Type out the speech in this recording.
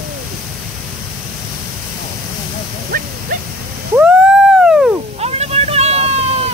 Woo! Over the boardwalk!